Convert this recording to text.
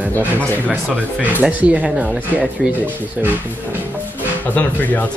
It must be like solid face. Let's see your hair now. Let's get a 360 so we can find. I've done a 3D. I'll